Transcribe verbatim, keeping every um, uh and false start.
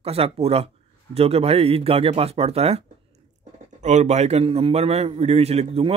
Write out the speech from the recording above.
कसाकपुरा, जो कि भाई ईदगाह के पास पड़ता है। और भाई का नंबर मैं वीडियो नीचे लिख दूंगा।